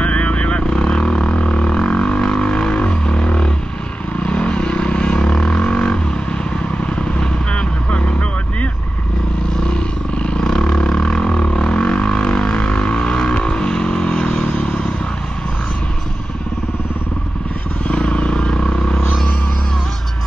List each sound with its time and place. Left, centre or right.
0.0 s vehicle: left
0.8 s didgeridoo: left
2.4 s a sound: left
4.3 s vehicle: left
5.4 s didgeridoo: left
7.2 s vehicle: left
9.7 s vehicle: left
10.4 s roar: centre
11.1 s didgeridoo: left
12.6 s vehicle: left
14.4 s vehicle: left
17.8 s vehicle: left